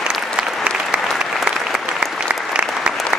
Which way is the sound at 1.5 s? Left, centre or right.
Centre.